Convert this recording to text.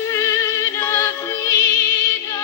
Une vie.